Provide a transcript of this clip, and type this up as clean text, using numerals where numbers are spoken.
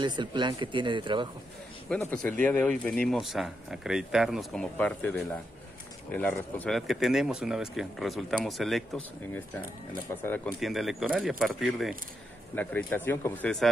Es el plan que tiene de trabajo? Bueno, pues el día de hoy venimos a acreditarnos como parte de la responsabilidad que tenemos una vez que resultamos electos en la pasada contienda electoral, y a partir de la acreditación, como ustedes saben,